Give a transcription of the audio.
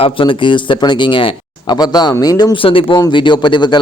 ஆப்ஷனுக்கு செட் பண்ணிக்கிங்க. அப்போ தான் மீண்டும் சந்திப்போம் வீடியோ பதிவுகள்.